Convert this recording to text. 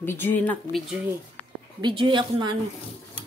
Videohi, nak, videohi. Videohi ako na ano.